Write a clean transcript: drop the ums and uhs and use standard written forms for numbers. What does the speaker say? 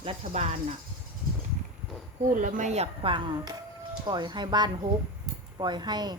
รัฐบาลน่ะ พูดแล้วไม่อยากฟัง ปล่อยให้บ้านฮก ปล่อยให้